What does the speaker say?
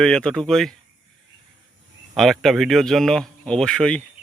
এতটুকুই। আর একটা ভিডিওর জন্য অবশ্যই।